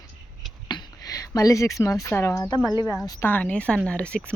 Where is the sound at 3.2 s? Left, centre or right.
Left.